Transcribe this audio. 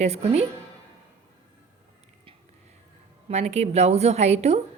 చేసుకుని మనకి blouse height.